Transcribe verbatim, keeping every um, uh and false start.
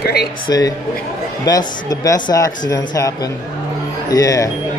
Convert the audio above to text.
Great. See, best the best accidents happen. Yeah.